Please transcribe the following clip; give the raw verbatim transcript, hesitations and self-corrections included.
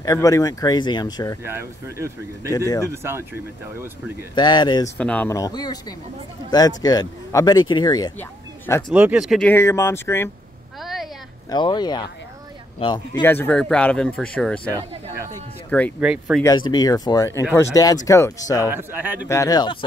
Everybody went crazy, I'm sure. Yeah, it was pretty, it was pretty good. They did Good deal. do the silent treatment, though. It was pretty good. That is phenomenal. We were screaming. That's good. I bet he could hear you. Yeah. That's Lucas, could you hear your mom scream? Oh, yeah. Oh, yeah. Oh, yeah. Well, you guys are very proud of him for sure. So Yeah. Yeah. It's great, great for you guys to be here for it. And of Yeah, course, Dad's coach, so Yeah, I had to be here. that helps.